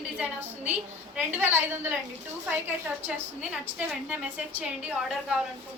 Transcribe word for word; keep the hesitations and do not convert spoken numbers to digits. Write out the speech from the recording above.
Design వస్తుంది. రెండు వేల ఐదు వందలు అండి, టూ ఫైవ్కి అయితే వచ్చేస్తుంది. నచ్చితే వెంటనే మెసేజ్ చేయండి ఆర్డర్ కావాలనుకుంటే.